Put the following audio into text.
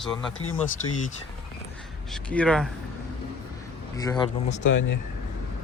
Зона кліма стоїть, шкіра в дуже гарному стані.